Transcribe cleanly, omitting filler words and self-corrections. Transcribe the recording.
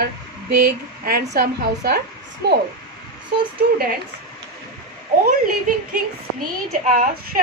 Big and some house are small. So students, all living things need a